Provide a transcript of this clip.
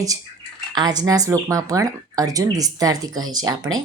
જ આજના શ્લોકમાં પણ અર્જુન વિસ્તારથી કહે છે. આપણે.